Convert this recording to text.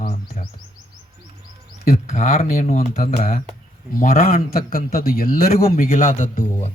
ಅಂತ ಹೇಳ್ತಾರೆ. ಇದು ಕಾರಣ ಏನು ಅಂತಂದ್ರೆ, ಮೊರ ಅಂತಕ್ಕಂಥದ್ದು ಎಲ್ಲರಿಗೂ ಮಿಗಿಲಾದದ್ದು.